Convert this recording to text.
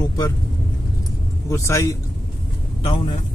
ऊपर गुरसाई टाउन है।